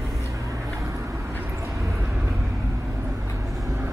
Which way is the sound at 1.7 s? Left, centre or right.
Centre.